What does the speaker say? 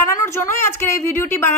জানানোর জন্যই আজকের এই ভিডিওটি।